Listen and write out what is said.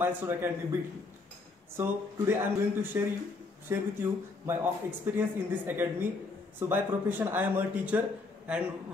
Milestone Academy Beed. So today I am going to share with you my experience in this academy. So by profession I am a teacher and